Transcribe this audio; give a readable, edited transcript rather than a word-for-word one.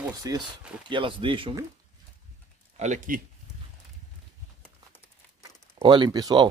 Vocês o que elas deixam, viu? Olha aqui. Olhem, pessoal.